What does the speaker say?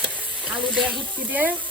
আলু দিয়ে হুটকি দিয়ে।